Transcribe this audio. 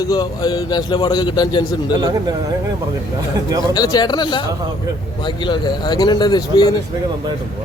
National അവാർഡൊക്കെ കിട്ടാൻ chance ഉണ്ട്. അങ്ങനെ പറഞ്ഞിട്ടില്ല ഞാൻ. അല്ല, ചേട്ടനല്ല, ബാക്കിയുള്ളവർക്ക്. അങ്ങനെ ഉണ്ട് രശ്മി. രശ്മിക നന്നായിട്ടുണ്ട്.